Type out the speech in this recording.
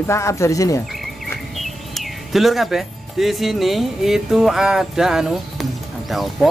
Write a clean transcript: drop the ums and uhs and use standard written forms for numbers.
Kita up dari sini ya. Dulur kabeh, di sini itu ada anu, ada opo?